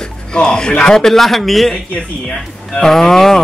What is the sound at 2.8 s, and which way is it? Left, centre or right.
Speech, centre.